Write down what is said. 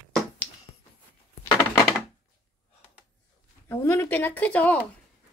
오늘은 꽤나 크죠?